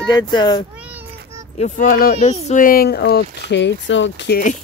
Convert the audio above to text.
Get up. You fall out the swing. Okay, it's okay.